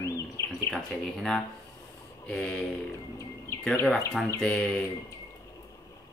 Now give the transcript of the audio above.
Anticancerígena. Creo que bastante.